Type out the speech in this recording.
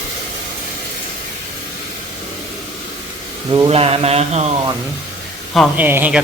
หรูหราหมาหอน ห้องแอร์แฮ่งกะ